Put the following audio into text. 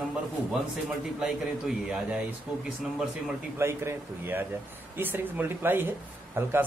Number को 1 से multiply करें तो ये आ जाए, इसको किस नंबर से मल्टीप्लाई करें तो ये आ जाए। इस तरीके से मल्टीप्लाई है। हल्का।